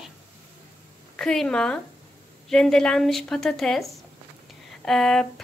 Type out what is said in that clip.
Kıyma, rendelenmiş patates,